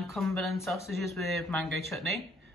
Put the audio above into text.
Cumberland sausages with mango chutney.